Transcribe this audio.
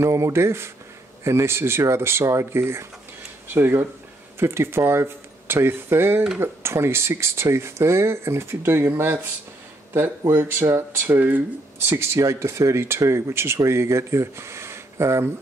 Normal diff, and this is your other side gear. So you've got 55 teeth there, you've got 26 teeth there, and if you do your maths, that works out to 68 to 32, which is where you get your